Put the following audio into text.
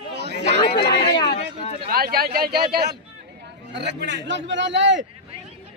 चल चल चल चल चल। रख बना ले।